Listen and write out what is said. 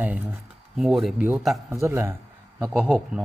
Này mua để biếu tặng nó rất là, nó có hộp nó.